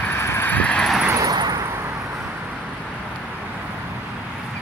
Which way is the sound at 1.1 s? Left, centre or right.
Right.